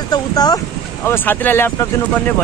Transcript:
त उता हो, अब साथीलाई ल्यापटप दिनुपर्ने भयो।